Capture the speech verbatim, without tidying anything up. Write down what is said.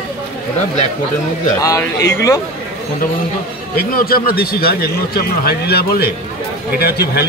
ওটা ব্ল্যাক পটের মধ্যে আছে। আর এইগুলো কোনটা বলুন তো? এগুলো হচ্ছে আপনার দেশি গাছ, এগুলো হচ্ছে আপনার হাইড্রিলা বলে, এটা হচ্ছে ভ্যালি।